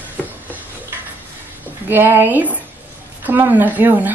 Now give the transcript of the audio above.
Guys, kama mnavyoona.